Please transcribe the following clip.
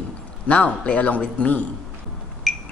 Now, play along with me.